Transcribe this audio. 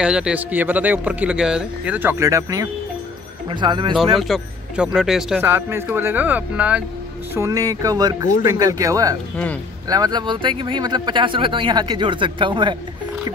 ਕਿਹੋ ਜਿਹਾ ਟੇਸਟ ਕੀ ਹੈ? ਪਹਿਲਾਂ ਤਾਂ ਇਹ ਉੱਪਰ ਕੀ ਲੱਗਿਆ ਹੋਇਆ ਇਹਦੇ? ये तो चॉकलेट है अपनी, और साथ में normal chocolate test है। साथ में इसको बोलेगा अपना सोने का वर्क स्प्रिंकल किया हुआ है। मतलब बोलते हैं कि भाई मतलब 50 रुपए तो यहाँ के जोड़ सकता हूँ मैं। कि।